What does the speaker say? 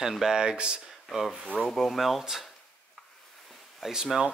10 bags of RoboMelt ice melt.